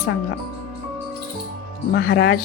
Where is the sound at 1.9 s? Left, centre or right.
Left.